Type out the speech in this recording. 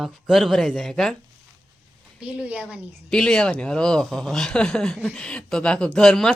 ઘર ભરાઈ જાય કા? પીલું આવવાની છે. પીલું આવવાની. અરે ઓહો, તો તો આખું ઘરમાં.